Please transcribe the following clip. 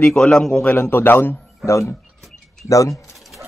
Hindi ko alam kung kailan to down, down, down.